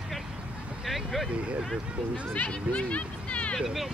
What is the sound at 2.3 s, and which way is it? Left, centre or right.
Speech, left.